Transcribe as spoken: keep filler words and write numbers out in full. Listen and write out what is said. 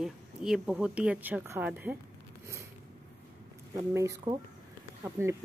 ये बहुत ही अच्छा खाद है। अब मैं इसको अपने।